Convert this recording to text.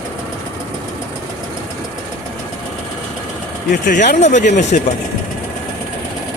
Jeszcze ziarno będziemy sypać.